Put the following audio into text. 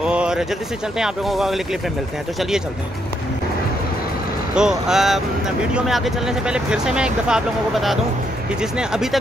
और जल्दी से चलते हैं, आप लोगों को अगले क्लिप में मिलते हैं। तो चलिए चलते हैं। तो वीडियो में आगे चलने से पहले फिर से मैं एक दफ़ा आप लोगों को बता दूं कि जिसने अभी तक